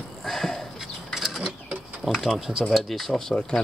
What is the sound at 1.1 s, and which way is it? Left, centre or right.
Bird flight, centre.